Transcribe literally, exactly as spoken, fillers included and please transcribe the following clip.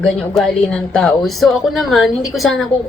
Ganyan ugali ng tao. So ako naman, hindi ko sana.